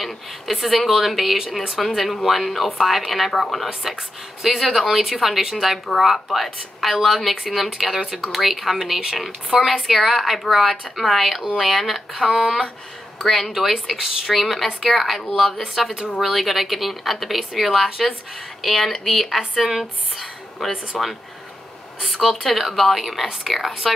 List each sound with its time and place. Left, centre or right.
0.0 s speech: centre
12.3 s speech: centre
13.5 s speech: centre
14.3 s speech: centre
17.8 s speech: centre
18.6 s speech: centre
22.0 s speech: centre